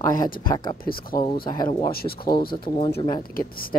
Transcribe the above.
I had to pack up his clothes. I had to wash his clothes at the laundromat to get the